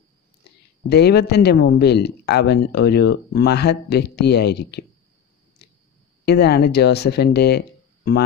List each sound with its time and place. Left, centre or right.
0.8 s speech: left
6.2 s speech: left